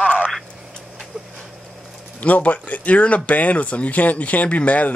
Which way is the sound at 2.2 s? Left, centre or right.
Left.